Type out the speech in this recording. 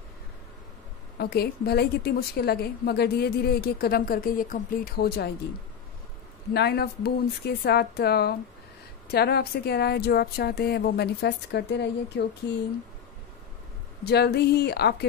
Okay, भले ही कितनी मुश्किल लगे, मगर धीरे धीरे एक एक कदम करके ये कंप्लीट हो जाएगी। Nine of boons के साथ टैरो आपसे कह रहा है जो आप चाहते हैं वो मैनिफेस्ट करते रहिए, क्योंकि जल्दी ही आपके।